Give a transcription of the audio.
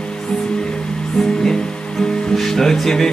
Снег, снег, что тебе.